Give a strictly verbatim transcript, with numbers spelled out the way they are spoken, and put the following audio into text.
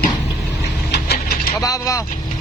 เบาๆเบาๆ